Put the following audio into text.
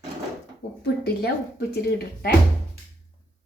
ഉപ്പിട്ടില്ല, ഉപ്പിച്ചിരി ഇടട്ടെ.